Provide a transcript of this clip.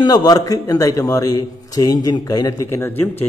Work എന്തായിട്ട് മാറി? Change in kinetic എനർജിയും.